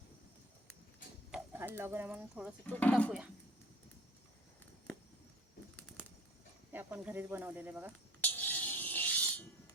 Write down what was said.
खाली लागू नये म्हणून थोडंसं तूप टाकूया. हे आपण घरीच बनवलेले बघा.